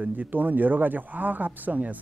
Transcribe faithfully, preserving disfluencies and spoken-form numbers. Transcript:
또는 여러 가지 화학 합성에서.